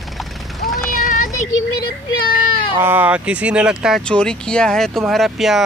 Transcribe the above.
ओ यहाँ देखिए मेरा प्याज। किसी ने लगता है चोरी किया है तुम्हारा प्याज।